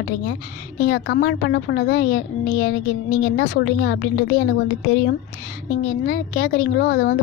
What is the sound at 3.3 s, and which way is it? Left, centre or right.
Speech, left.